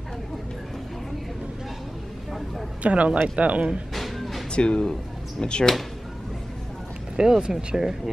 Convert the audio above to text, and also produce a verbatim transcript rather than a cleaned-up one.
I don't like that one. Too mature. Feels mature. Yeah.